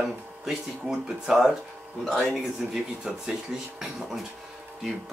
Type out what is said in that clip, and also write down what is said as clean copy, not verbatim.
Richtig gut bezahlt und einige sind wirklich tatsächlich, und die